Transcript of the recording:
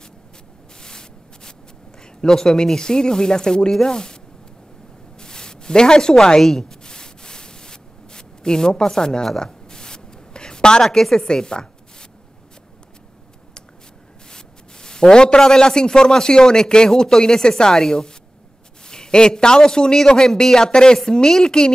Los feminicidios y la seguridad. Deja eso ahí. Y no pasa nada. Para que se sepa. Otra de las informaciones que es justo y necesario. Estados Unidos envía 3.500